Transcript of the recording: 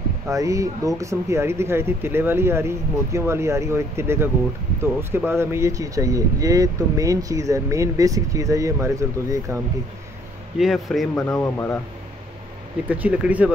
आरी दो किस्म की आरी दिखाई थी, तिले वाली आरी, मोतियों वाली आरी और एक तिले का गोट। तो उसके बाद हमें ये चीज़ चाहिए, ये तो मेन चीज़ है, मेन बेसिक चीज़ है ये हमारे ज़रदोज़ी के काम की। ये है फ्रेम बना हुआ हमारा, ये कच्ची लकड़ी से।